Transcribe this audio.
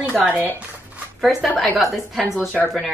I got it. First up, I got this pencil sharpener.